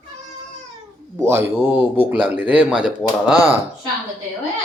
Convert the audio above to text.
आयो, भूक लागली रे माझ्या पोराला. सांगते होय.